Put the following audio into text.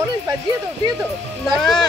ভাই দিয়ে দাও, দিয়ে দাও। না।